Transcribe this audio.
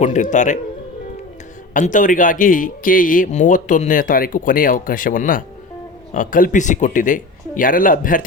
ಕೊಂಡಿರ್ತಾರೆ. ಅಂಥವರಿಗಾಗಿ KEA 31ನೇ ತಾರೀಕು ಕೊನೆಯ ಅವಕಾಶವನ್ನು ಕಲ್ಪಿಸಿಕೊಟ್ಟಿದೆ. ಯಾರೆಲ್ಲ ಅಭ್ಯರ್ಥಿ.